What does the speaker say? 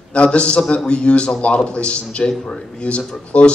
Now, this is something that we use in a lot of places in jQuery. We use it for close